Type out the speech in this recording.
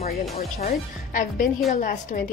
Marian Orchard. I've been here last